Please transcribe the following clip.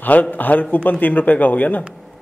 हर coupon 3 रुपए का हो गया ना।